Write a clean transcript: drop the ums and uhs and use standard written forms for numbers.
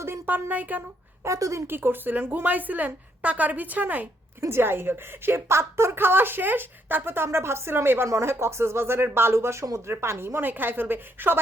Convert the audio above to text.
এতদিন পান নাই কেন? এতদিন কি করছিলেন? ঘুমাইছিলেন টাকার বিছানায়? যাই হোক, সে পাথর খাওয়া শেষ। তারপর তো আমরা ভাবছিলাম এবার মনে হয় কক্সবাজারের বালু বা সমুদ্রের পানি মনে হয় খায় ফেলবে সবাই।